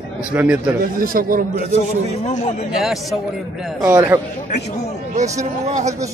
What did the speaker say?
و700 درهم. يصورهم بعدا. لا تصوري بلا. الحب. بس واحد بس.